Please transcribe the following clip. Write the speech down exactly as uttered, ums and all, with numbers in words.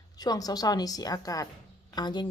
ช่วงเช้าๆนี่สิอากาศอ่าเย็น